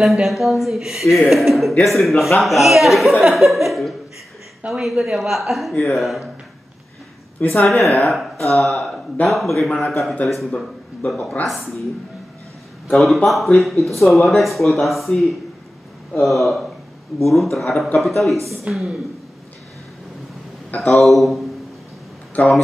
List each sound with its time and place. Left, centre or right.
0.0 s speech: centre
3.3 s laughter: centre
4.6 s speech: centre
7.4 s speech: left
7.8 s speech: centre
12.9 s speech: centre
20.8 s speech: centre